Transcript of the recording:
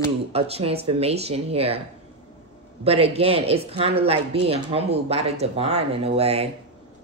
A transformation here. But again, it's kind of like being humbled by the divine in a way.